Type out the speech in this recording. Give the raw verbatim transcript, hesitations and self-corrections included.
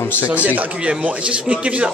So yeah, that'll give you a more. It just it gives you that.